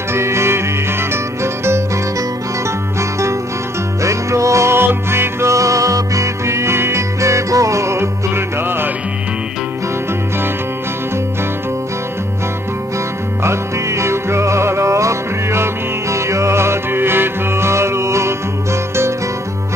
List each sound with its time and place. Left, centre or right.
0.1 s music: right
3.0 s music: right
13.4 s music: right